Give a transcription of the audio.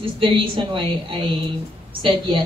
Is the reason why I said yes.